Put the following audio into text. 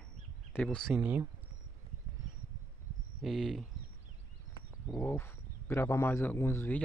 Ativa o sininho. E vou gravar mais alguns vídeos.